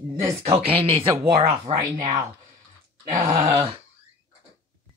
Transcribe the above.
This cocaine needs to wear off right now.